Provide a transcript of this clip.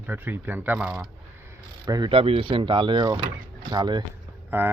Battery ပြန်တက်မှာပါ။ Battery တက်ပြီးရှင်ဒါလေးရောဒါလေး။